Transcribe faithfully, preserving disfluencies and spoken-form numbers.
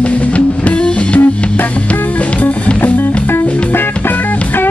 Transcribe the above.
(no speech)